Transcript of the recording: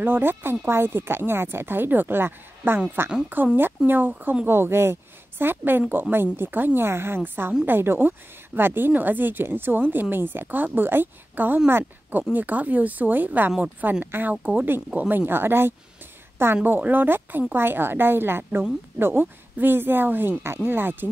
Lô đất Thanh quay thì cả nhà sẽ thấy được là bằng phẳng, không nhấp nhô, không gồ ghề. Sát bên của mình thì có nhà hàng xóm đầy đủ. Và tí nữa di chuyển xuống thì mình sẽ có bưởi, có mận cũng như có view suối và một phần ao cố định của mình ở đây. Toàn bộ lô đất Thanh quay ở đây là đúng đủ, video hình ảnh là chính.